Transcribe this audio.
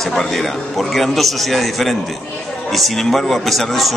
Se partiera, porque eran dos sociedades diferentes y sin embargo, a pesar de eso,